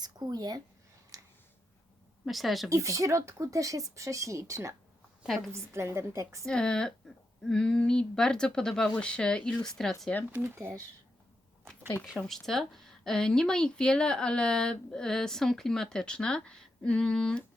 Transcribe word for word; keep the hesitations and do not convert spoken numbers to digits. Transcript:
Skuje. I w Myślę, że widać. Środku też jest prześliczna. Tak. Pod względem tekstu. E, mi bardzo podobały się ilustracje Mi też. W tej książce. E, Nie ma ich wiele, ale e, są klimatyczne. Mm,